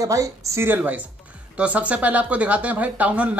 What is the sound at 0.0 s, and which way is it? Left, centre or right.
Speech, right.